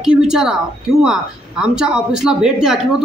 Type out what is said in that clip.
नक्की विचारा किंवा आमच्या ऑफिसला भेट द्या किंवा.